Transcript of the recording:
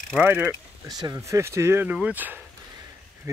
Rider 750 here in the woods.